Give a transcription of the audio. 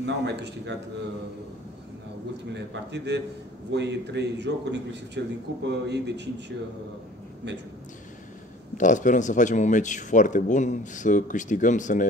N-au mai câștigat în ultimele partide. Voi trei jocuri, inclusiv cel din cupă, ei de 5 meciuri. Da, sperăm să facem un meci foarte bun, să câștigăm, să ne